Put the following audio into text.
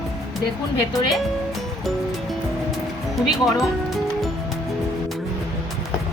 দেখুন ভেতরে খুবই গরম।